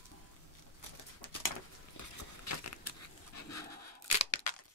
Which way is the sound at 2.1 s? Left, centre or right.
Left.